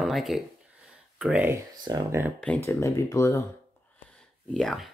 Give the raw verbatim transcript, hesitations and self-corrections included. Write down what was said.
Don't like it gray, so I'm gonna paint it maybe blue. Yeah.